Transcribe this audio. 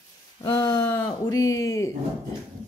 우리.